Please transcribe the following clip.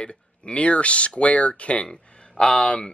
near square king.